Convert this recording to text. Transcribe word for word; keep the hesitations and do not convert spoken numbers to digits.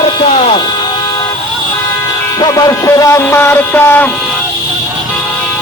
সবার সেরা মার্কা।